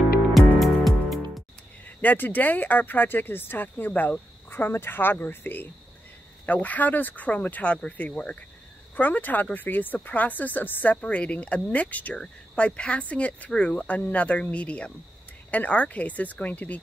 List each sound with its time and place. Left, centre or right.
0.6 s music: centre
2.0 s speech: left